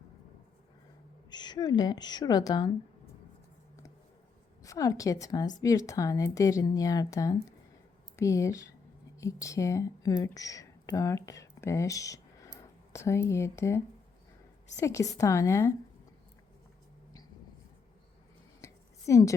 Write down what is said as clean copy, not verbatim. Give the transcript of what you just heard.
Şöyle şuradan fark etmez bir tane derin yerden 1, 2, 3, 4, 5, 6, 7, 8 tane zincir.